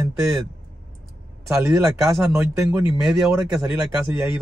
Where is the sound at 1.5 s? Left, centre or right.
Centre.